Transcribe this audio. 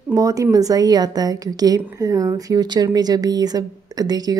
बहुत ही मज़ा ही आता है, क्योंकि फ्यूचर में जब भी ये सब देखेगा।